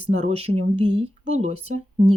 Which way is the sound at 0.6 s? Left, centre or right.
Right.